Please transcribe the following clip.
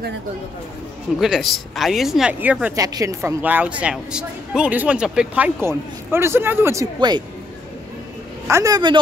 Gonna go look around. Look at this. I'm using that ear protection from loud sounds. Oh, this one's a big pine cone. Oh, there's another one too. Wait. I never know.